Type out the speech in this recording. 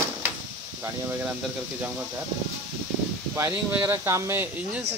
गाड़ियाँ वगैरह अंदर करके जाऊँगा घर। वायरिंग वगैरह काम में इंजन से।